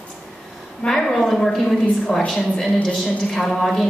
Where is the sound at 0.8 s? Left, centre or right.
Centre.